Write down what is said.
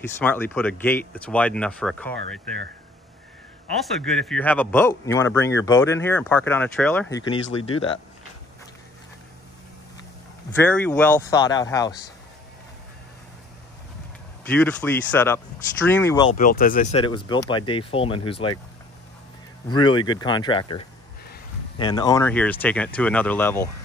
He smartly put a gate that's wide enough for a car right there. Also good if you have a boat and you want to bring your boat in here and park it on a trailer, you can easily do that. Very well thought out house. Beautifully set up, extremely well built. As I said, it was built by Dave Fullman, who's like really good contractor. And the owner here is taking it to another level.